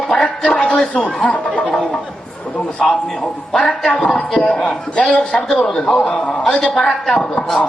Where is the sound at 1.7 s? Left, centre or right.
Left.